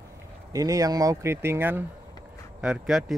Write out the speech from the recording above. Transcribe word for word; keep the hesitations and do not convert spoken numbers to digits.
Ini yang mau keritingan harga di